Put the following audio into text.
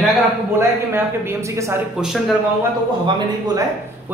अगर आपको बोला है कि मैं आपके बीएमसी के सारे क्वेश्चन करवाऊंगा तो वो हवा में नहीं बोला है।